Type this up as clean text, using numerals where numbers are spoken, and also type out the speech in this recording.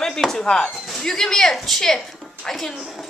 Might be too hot. If you give me a chip, I can.